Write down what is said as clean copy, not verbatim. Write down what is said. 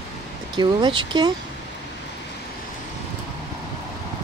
Такі улочки.